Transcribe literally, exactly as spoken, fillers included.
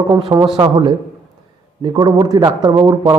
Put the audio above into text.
রকম সমস্যা হলে নিকটবর্তী ডাক্তারবাবুর পরামর্শ।